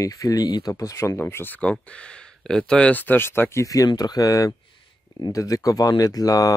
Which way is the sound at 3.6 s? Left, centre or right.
Left.